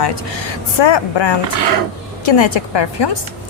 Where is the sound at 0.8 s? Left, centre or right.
Left.